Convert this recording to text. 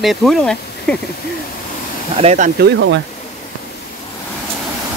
Đê thúi luôn này. Ở đây toàn chuối không à.